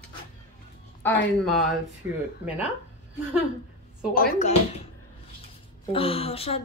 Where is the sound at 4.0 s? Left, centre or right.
Left.